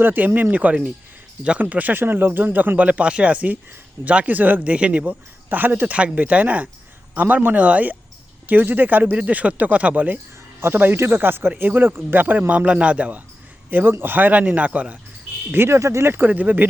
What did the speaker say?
তো এমনি এমনি করেনি। যখন প্রশাসনের লোকজন যখন বলে পাশে আসি, যা কিছু হোক দেখে নিব, তাহলে তো থাকবে, তাই না? আমার মনে হয় কেউ যদি কারোর বিরুদ্ধে সত্য কথা বলে অথবা ইউটিউবে কাজ করে, এগুলো ব্যাপারে মামলা না দেওয়া এবং হয়রানি না করা, ভিডিওটা ডিলিট করে দেবে।